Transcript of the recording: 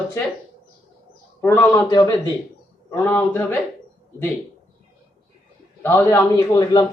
হচ্ছে প্রোনাউন আনতে হবে দে, প্রোনাউন আনতে হবে দে। তাহলে আমি এখন লিখলাম।